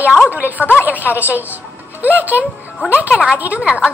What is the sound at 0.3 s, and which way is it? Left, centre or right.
Speech, right.